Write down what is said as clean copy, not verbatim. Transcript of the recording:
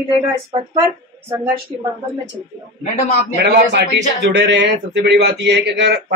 मिलेगा इस पद पर, संघर्ष के पद पर मैं चलती रहूंगी। मैडम आप पार्टी से जुड़े रहे हैं, सबसे बड़ी बात यह है कि अगर।